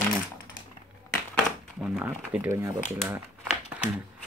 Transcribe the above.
Mohon maaf videonya apabila.